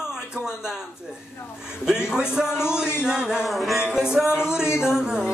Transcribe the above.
Il comandante di questa Luridana, di questa Luridana.